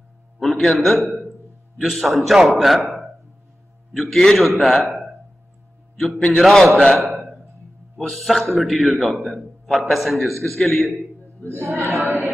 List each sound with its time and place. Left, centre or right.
0.4 s a man's voice: centre
3.9 s a man's voice: centre
6.1 s a man's voice: centre
6.4 s a man's voice: centre
7.0 s a sound: centre
8.0 s a man's voice: centre
11.4 s speech: right
11.9 s a sound: centre